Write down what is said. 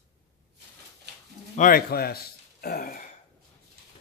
All right, class.